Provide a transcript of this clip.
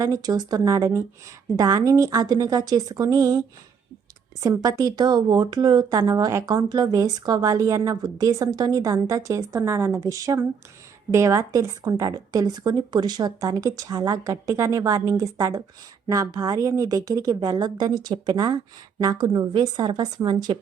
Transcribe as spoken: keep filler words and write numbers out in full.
చూస్తున్నాడని, దానిని అదునుగా చేసుకుని సింపతితో ఓట్లు తన అకౌంట్లో వేసుకోవాలి అన్న ఉద్దేశంతో ఇదంతా చేస్తున్నాడన్న విషయం దేవా తెలుసుకుంటాడు. తెలుసుకుని పురుషోత్తానికి చాలా గట్టిగానే వార్నింగ్ ఇస్తాడు. నా భార్య నీ దగ్గరికి వెళ్ళొద్దని చెప్పినా నాకు నువ్వే సర్వస్వం అని చెప్పి.